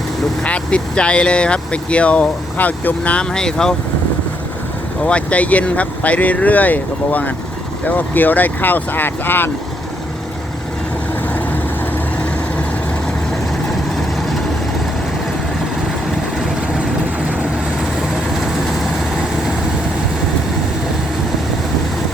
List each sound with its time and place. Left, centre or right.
0.4 s speech: centre
3.3 s speech: centre
5.0 s speech: left